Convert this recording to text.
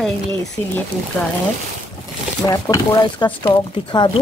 ये इसीलिए टूट रहा है। मैं आपको थोड़ा इसका स्टॉक दिखा दूँ।